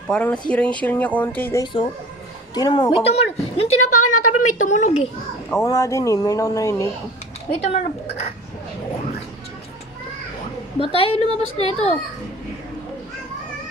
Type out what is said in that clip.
Parang nasira yung shield niya konti, guys, oh. Tingnan mo. May tumunog. Nung tinapakan natin, may tumunog eh. Ako nga din eh, meron ako narinig. May tumunog. Ba tayo lumabas na ito?